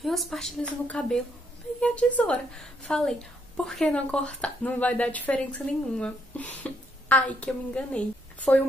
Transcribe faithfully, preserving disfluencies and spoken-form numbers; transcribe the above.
Vi umas partes lisas no cabelo, peguei a tesoura. Falei, por que não cortar? Não vai dar diferença nenhuma. Ai, que eu me enganei. Foi o